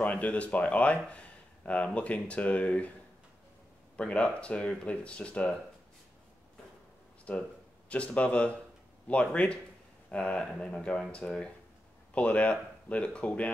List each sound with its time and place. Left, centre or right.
0.0 s speech: left
3.9 s speech: centre
7.3 s speech: left